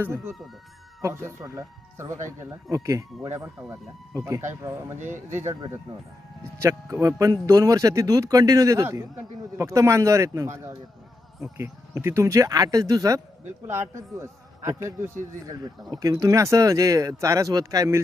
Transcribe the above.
दूध होत होतं. औषध सोडलं, सर्व काही केलं. गोळ्या पण खाऊ घातल्या, पण काही प्रॉब्लेम म्हणजे रिझल्ट भेटत नव्हता. चक्क पण 2 वर्षात ती दूध कंटिन्यू देत होती? दूध continue दिलं. फक्त मांजावर येत नव्हती. माझ्यावर येत नव्हतं. ओके, मग ती तुमची 8च दिवसात? बिलकुल 8च दिवस, आठव्याच दिवशी रिझल्ट भेटला मला. ओके, तुम्ही असं म्हणजे चाऱ्यासोबत काय मिल्क?